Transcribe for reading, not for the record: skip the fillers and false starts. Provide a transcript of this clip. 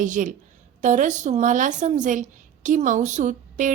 तरच तुम्हाला समजेल की मौसूद पेढा.